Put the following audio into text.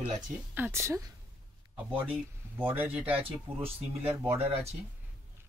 আছে। আচ্ছা। আর body border যেটা আছে, পুরো সিমিলার বর্ডার আছে।